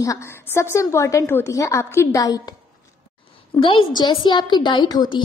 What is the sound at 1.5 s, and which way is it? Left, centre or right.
Speech, left.